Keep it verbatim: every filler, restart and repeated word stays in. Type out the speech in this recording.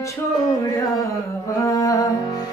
छोड़िया वा।